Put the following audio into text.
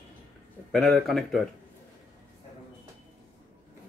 প্যানেলের কানেক্টর।